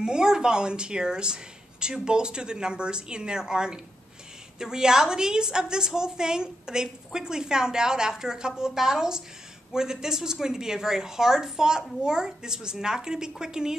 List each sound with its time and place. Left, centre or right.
0.0 s a woman's voice: centre